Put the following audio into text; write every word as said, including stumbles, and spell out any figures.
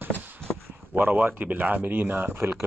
ورواتب العاملين في القطاع.